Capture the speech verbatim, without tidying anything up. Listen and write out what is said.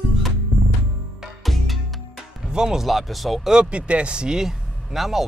Vamos lá, pessoal, Up T S I na maldade.